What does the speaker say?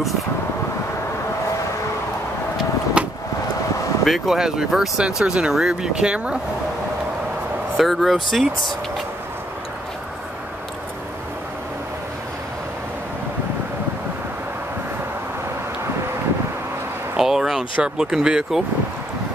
Vehicle has reverse sensors and a rear view camera. Third row seats. All around sharp looking vehicle.